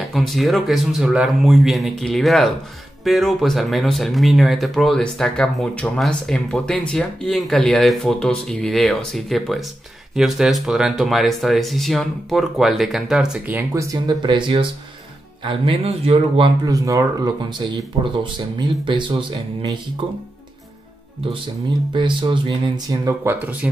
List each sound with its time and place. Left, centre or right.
0.1 s speech: centre
21.9 s speech: right